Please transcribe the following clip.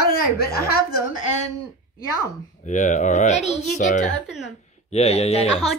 I don't know, but I have them and yum. Yeah, all right. Daddy, you get to open them. Yeah.